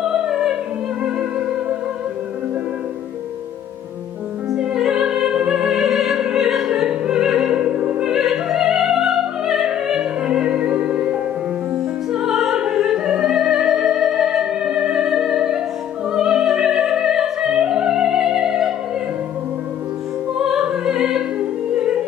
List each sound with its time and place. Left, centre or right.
0.0 s music: centre
4.5 s music: centre
16.1 s opera: centre
20.3 s opera: centre